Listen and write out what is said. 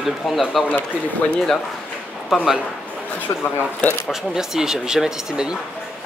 De prendre la barre, on a pris les poignées là, pas mal, très chouette variante. Franchement bien stylé, j'avais jamais testé de ma vie.